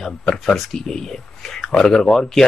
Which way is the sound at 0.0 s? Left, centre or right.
Centre.